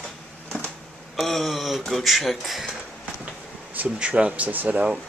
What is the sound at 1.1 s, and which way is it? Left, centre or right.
Speech, centre.